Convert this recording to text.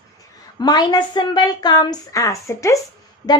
Minus symbol comes as it is. The